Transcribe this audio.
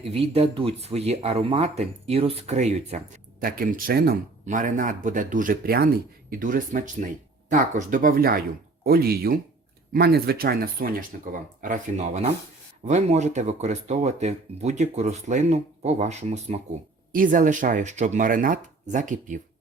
Віддадуть свої аромати і розкриються. Таким чином, маринад буде дуже пряний і дуже смачний. Також додаю олію. У мене звичайна соняшникова рафінована. Ви можете використовувати будь-яку рослину по вашому смаку. І залишаю, щоб маринад закипів.